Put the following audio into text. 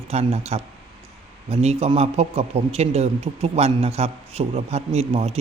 ท่านนะครับ วันนี้ก็มาพบกับผมเช่นเดิมทุกๆวันนะครับ สุรพัฒน์มีดหมอที่